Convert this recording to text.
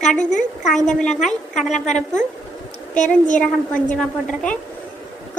கடுகு, காய்ந்த மிளகாய், கடலைப்பருப்பு, பெருஞ்சீரகம் கொஞ்சமாக போட்டிருக்கேன்.